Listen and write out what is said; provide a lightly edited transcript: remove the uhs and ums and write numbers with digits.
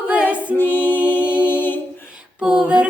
Весні.